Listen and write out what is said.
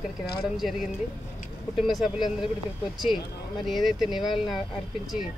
ఇక్కడికి రావడం జరిగింది. కుటుంబ సభ్యులందరూ కూడా ఇక్కడికి వచ్చి మరి ఏదైతే నివాళులు అర్పించి.